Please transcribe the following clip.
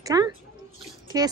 Acá. ¿Qué es?